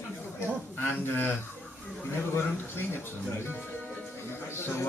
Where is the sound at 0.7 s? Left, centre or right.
Left.